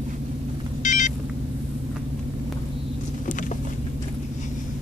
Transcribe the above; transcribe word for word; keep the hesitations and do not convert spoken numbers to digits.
(no speech)